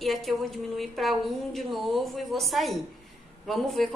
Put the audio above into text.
E aqui eu vou diminuir pra 1 de novo e vou sair. Vamos ver.